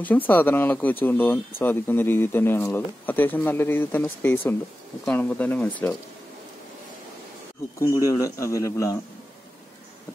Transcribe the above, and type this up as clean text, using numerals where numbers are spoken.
സാധനങ്ങളൊക്കെ വെച്ച് കൊണ്ടുപോകാൻ സാധിക്കുന്ന രീതിയിൽ തന്നെയാണുള്ളത്. അത്യാവശ്യം നല്ല രീതിയിൽ തന്നെ സ്പേസ് ഉണ്ട്, കാണുമ്പോൾ തന്നെ മനസ്സിലാവും. ഹുക്കും കൂടി അവിടെ അവൈലബിൾ ആണ്.